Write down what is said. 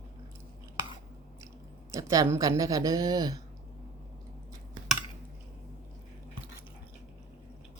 แซ่บๆ นำกันเด้อค่ะเด้อ